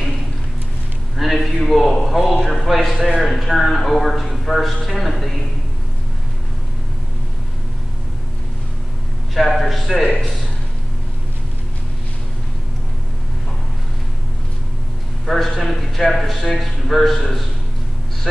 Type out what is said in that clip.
And then if you will hold your place there and turn over to 1 Timothy chapter 6. 1 Timothy chapter 6 and verses